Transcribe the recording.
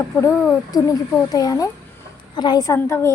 అప్పుడు తునిగిపోతాయని రైస్ అంతా.